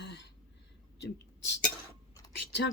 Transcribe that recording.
좀 귀찮.